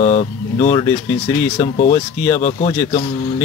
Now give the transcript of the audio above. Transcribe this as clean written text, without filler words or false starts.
نور ډیسپنسري سم په وس کې یا به کو چې کوم.